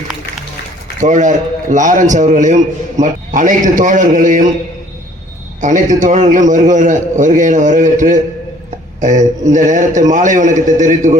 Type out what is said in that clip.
தோழர் லாரன்ஸ் அவர்களையும் அனைத்து தோழர்களையும் வருகையென வரவேற்று இந்த நேரத்தை மாலை வணக்கத்தை தெரிவித்துக்.